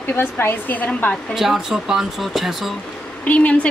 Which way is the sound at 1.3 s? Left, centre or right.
Centre.